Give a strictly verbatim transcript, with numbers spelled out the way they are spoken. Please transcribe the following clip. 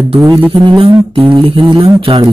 দুই লিখে নিলাম, তিন লিখে নিলাম, চার।